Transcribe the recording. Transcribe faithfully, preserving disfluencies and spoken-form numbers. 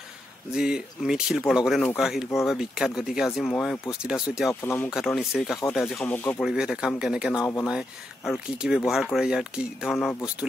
যি মৃৎশিল্পৰ লগতে নৌকা শিল্পৰ বাবে বিখ্যাত। গতিকে আজি মই উপস্থিত আছোঁ এতিয়া অফলামুখ ঘাটৰ নিচেই কাষতে। আজি সমগ্ৰ পৰিৱেশ দেখাম, কেনেকৈ নাও বনায় আৰু কি কি ব্যৱহাৰ কৰে, ইয়াত কি ধৰণৰ বস্তু।